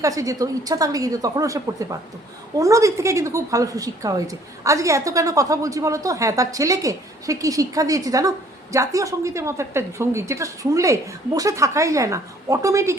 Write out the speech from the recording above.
কাছে যেত, ইচ্ছা থাকলে কিন্তু তখনও সে পড়তে পারতো। অন্য দিক থেকে কিন্তু খুব ভালো সুশিক্ষা হয়েছে। আজকে এত কেন কথা বলছি বলো তো? হ্যাঁ, তার ছেলেকে সে কি শিক্ষা দিয়েছে জানো? জাতীয় সঙ্গীতের মতো একটা সঙ্গীত, যেটা শুনলে বসে থাকাই যায় না, অটোমেটিক।